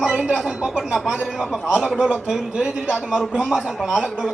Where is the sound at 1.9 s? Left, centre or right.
Right.